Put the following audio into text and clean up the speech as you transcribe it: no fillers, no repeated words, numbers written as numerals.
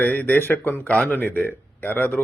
ಈ ದೇಶಕ್ಕೊಂದು ಕಾನೂನಿದೆ, ಯಾರಾದರೂ.